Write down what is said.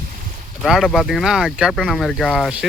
ராடை பார்த்தீங்கன்னா captain America.